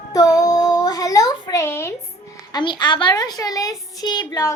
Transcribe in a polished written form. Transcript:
তো hello friends, আমি আবারও চলে এসেছি ব্লগ।